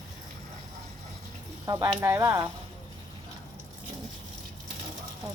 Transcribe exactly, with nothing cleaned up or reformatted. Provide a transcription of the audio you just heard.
เข้าบ้านได้เปล่า?